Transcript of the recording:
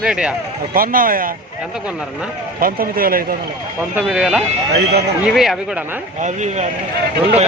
రేటుయా? కొన్నావయ్యా. ఎంత కొన్నారన్నా? 19,500. 19,500. ఇవి అవి కూడానా? అవి ఇవి అన్నీ. రెండు.